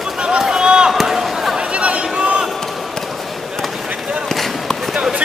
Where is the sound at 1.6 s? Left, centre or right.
Right.